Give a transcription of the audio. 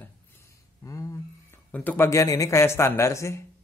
Untuk bagian ini kayak standar sih.